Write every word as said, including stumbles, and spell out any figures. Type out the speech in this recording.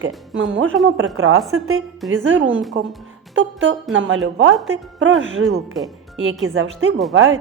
Ми можемо прикрасити візерунком, тобто намалювати прожилки, які завжди бувають.